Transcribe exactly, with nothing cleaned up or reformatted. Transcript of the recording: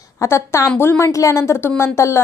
आता तांबूल म्हटल्यानंतर तुम्ही म्हणताल.